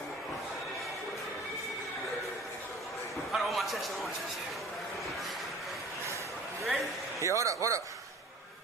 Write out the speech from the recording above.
Hold on, my chest, on my chest. You ready? Yeah, hold up, hold up.